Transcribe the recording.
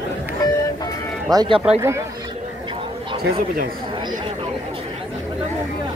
भाई क्या प्राइस है? 650।